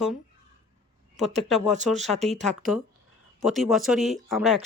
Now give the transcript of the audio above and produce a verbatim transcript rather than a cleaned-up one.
প্রত্যেকটা বছর সাথেই থাকতো। প্রতি বছরই আমরা এক।